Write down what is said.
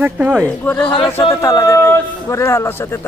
থাকতে হয়? ঘরের হালার সাথে তালা দেয়, ঘরের হালার সাথে।